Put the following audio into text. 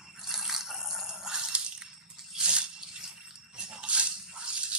(no speech)